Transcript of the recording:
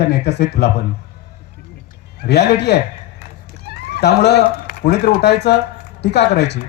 नेत्यासहित तुला पण. रियालिटी आहे. त्यामुळं कुणीतरी उठायचं, टीका करायची.